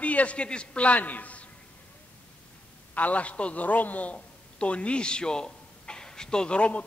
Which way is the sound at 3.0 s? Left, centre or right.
Left.